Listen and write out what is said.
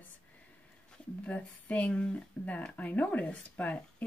The thing that I noticed, but